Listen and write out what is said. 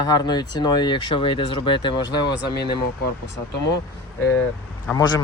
Гарною ціною, якщо вийде зробити, можливо, замінимо корпуса. Тому А можемо.